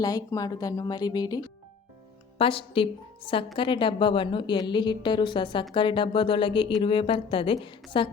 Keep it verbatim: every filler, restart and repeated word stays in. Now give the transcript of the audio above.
Like ಮಾಡುವುದನ್ನು ಮರಿಬೇಡಿ. First tip, ಸಕ್ಕರೆ ಡಬ್ಬವನ್ನು ಎಲ್ಲಿ ಇಟ್ಟರೂ ಸಹ ಸಕ್ಕರೆ ಡಬ್ಬದೊಳಗೆ ಇರುವೆ ಬರ್ತದೆ. ಸಕ್ಕರೆ.